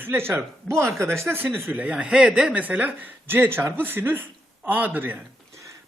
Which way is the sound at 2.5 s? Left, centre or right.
Right.